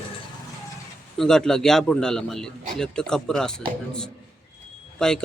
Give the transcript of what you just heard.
ఇంకా అట్లా గ్యాప్ ఉండాలి మళ్ళీ, లేకపోతే కప్పు రాస్తుంది ఫ్రెండ్స్. పై.